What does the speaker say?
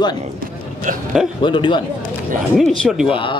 Diwani? Eh? Wewe ndo diwani? Mimi sio diwani.